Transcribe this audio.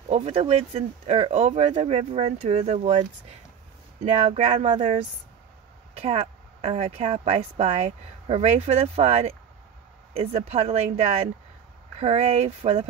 Over the woods and or over the river and through the woods. Now grandmother's cap I spy. Hooray for the fun, is the puddling done. Hooray for the